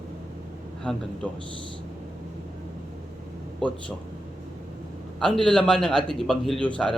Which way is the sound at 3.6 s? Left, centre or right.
Centre.